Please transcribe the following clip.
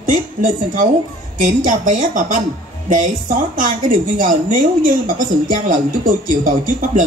Tiếp lên sân khấu kiểm tra vé và banh để xóa tan cái điều nghi ngờ. Nếu như mà có sự gian lận, chúng tôi chịu tội trước pháp luật.